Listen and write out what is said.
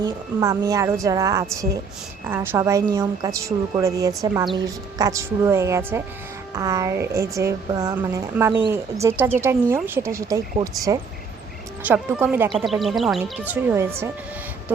মামি আরও যারা আছে সবাই নিয়ম কাজ শুরু করে দিয়েছে, মামির কাজ শুরু হয়ে গেছে। আর এই যে মানে মামি যেটা যেটা নিয়ম সেটা সেটাই করছে। সবটুকু আমি দেখাতে পারিনি, এখানে অনেক কিছুই হয়েছে। তো।